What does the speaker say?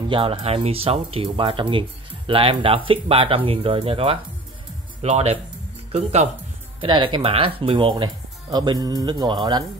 Giao là 26.300.000, là em đã fix 300.000 rồi nha các bác. Lo đẹp cứng công. Cái đây là cái mã 11 này, ở bên nước ngoài họ đánh.